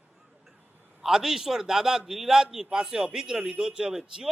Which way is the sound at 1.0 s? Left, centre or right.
Centre.